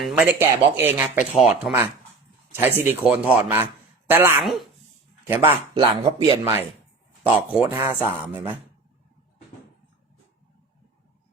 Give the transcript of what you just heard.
ไม่ได้แกะบล็อกเองไงไปถอดเข้ามา ใช้ซิลิโคนถอดมา แต่หลัง เห็นป่ะ หลังเขาเปลี่ยนใหม่ ต่อโค้ด53เห็นไหม